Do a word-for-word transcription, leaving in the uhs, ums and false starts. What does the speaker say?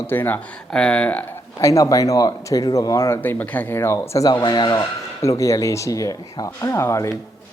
သွင်းတာအဲအဲ့နောက်ပိုင်းတော့ထွေထူးတော့ဘာမှတော့တိတ်မခက်ခဲတော့ဆက်ဆောက်ပိုင်းကတော့အဲ့လိုကြရလေးရှိခဲ့ဟုတ်အဲ့ဒါကလေ။